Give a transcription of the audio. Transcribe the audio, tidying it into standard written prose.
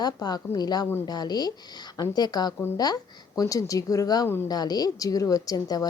పాకం ఇలా ఉండాలి. అంతేకాకుండా కొంచెం జిగురుగా ఉండాలి. జిగురు వచ్చేంత వరకు.